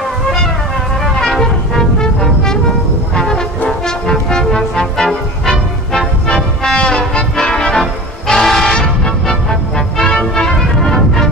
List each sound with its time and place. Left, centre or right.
1.1 s music: centre
3.6 s music: centre
8.3 s music: centre
8.7 s music: centre